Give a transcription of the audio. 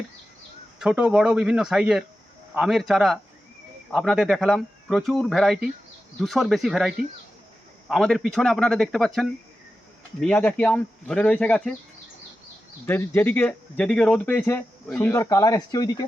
ছোট বড় বিভিন্ন সাইজের আমের চারা আপনাদের দেখালাম। প্রচুর ভ্যারাইটি, 200-র বেশি ভ্যারাইটি। আমাদের পিছনে আপনারা দেখতে পাচ্ছেন মিয়াজাকি আম ধরে রয়েছে গাছে, যেদিকে যেদিকে রোদ পেয়েছে সুন্দর কালার এসছে ওইদিকে।